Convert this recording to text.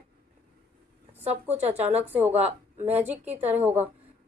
सब कुछ अचानक से होगा, मैजिक की तरह होगा।